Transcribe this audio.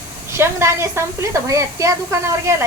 शेंगदाणे संपले तर भैया त्या दुकानावर गेला.